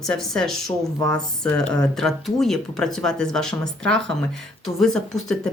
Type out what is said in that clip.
Це все, що вас дратує, попрацювати з вашими страхами, то ви запустите.